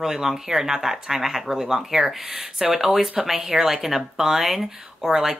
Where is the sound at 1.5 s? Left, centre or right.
Right.